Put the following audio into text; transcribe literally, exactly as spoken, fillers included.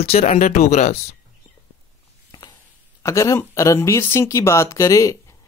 Under Dogras. अगर हम रणबीर सिंह की बात करें।